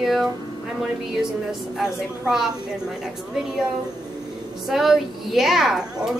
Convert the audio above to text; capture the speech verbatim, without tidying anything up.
I'm going to be using this as a prop in my next video. So yeah,